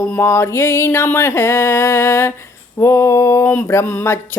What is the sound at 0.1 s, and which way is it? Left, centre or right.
Speech, left.